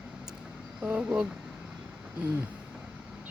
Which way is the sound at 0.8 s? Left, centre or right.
Centre.